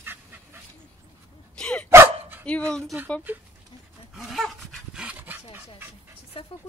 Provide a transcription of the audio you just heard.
Evil little puppy. Așa, așa, așa. Ce s-a făcut?